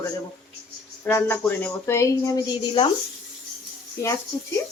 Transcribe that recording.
করে দেবো, রান্না করে নেব। তো এই আমি দিয়ে দিলাম পেঁয়াজ কুচি।